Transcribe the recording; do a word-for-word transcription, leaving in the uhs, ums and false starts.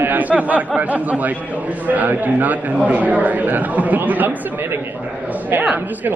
Asking a lot of questions. I'm like, I do not envy you right now. I'm, I'm submitting it. Yeah. I'm just gonna.